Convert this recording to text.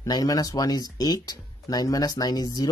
9 minus 1 is 8, 9 minus 9 is 0.